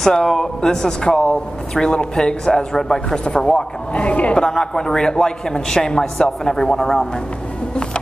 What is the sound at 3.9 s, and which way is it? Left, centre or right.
Speech, left.